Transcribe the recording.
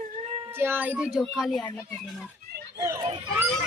ಇದು ಜೋಕಾಲಿ ಆಡ್ಲತ್ತಿದ್ವಿ ನಾವು.